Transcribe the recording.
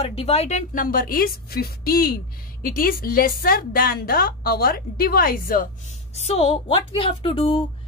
Dividend number is 15. It is lesser than the our divisor. So what we have to do?